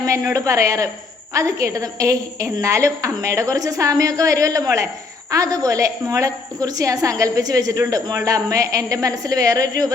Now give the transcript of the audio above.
അമ്മ എന്നോട് പറയാറ്. അത് കേട്ടതും ഏയ് എന്നാലും അമ്മയുടെ കുറച്ച് സാമ്യമൊക്കെ വരുമല്ലോ മോളെ. അതുപോലെ മോളെ കുറിച്ച് ഞാൻ സങ്കല്പിച്ച് വെച്ചിട്ടുണ്ട്. മോളുടെ അമ്മ എന്റെ മനസ്സിൽ വേറൊരു രൂപ.